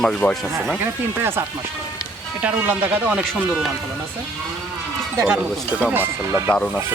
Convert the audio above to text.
মাস বয়স আছে না? এখানে তিনটাই আছে 8 মাস করে। এটার উলান দেখাতে অনেক সুন্দর উলান পালান আছে, দেখার মতো। মাশাআল্লাহ দারুণ আছে।